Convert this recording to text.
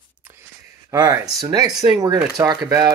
All right, so next thing we're going to talk about